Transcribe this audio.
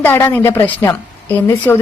എന്താടാ നിന്റെ പ്രശ്നം എന്ന്.